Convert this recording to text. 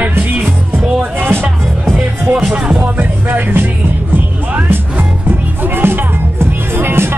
G Sports Import Performance Magazine.